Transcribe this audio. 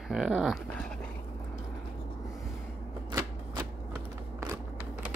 Yeah.